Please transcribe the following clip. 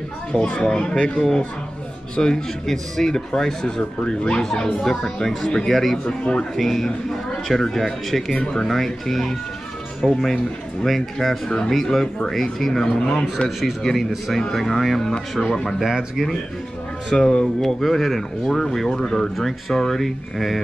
Coleslaw and pickles. So you can see the prices are pretty reasonable. Different things. Spaghetti for $14, cheddar jack chicken for $19, homemade Lancaster meatloaf for $18. Now my mom said she's getting the same thing I am. I'm not sure what my dad's getting. So we'll go ahead and order. We ordered our drinks already, and